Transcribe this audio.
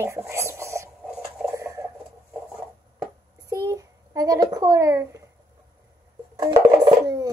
For Christmas. See, I got a quarter for Christmas.